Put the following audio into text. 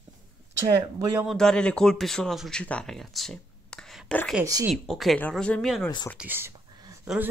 Cioè, vogliamo dare le colpe solo alla società, ragazzi? Perché sì, ok, la rosa del Milan non è fortissima. La rosa